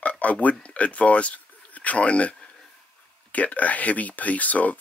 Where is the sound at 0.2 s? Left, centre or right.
Left.